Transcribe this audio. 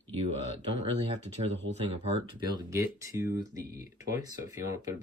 You don't really have to tear the whole thing apart to be able to get to the toy, so if you want to put it